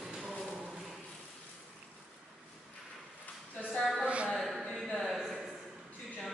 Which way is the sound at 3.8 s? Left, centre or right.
Centre.